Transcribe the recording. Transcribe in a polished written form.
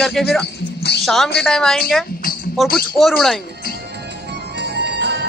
करके फिर शाम के टाइम आएंगे और कुछ और उड़ाएंगे।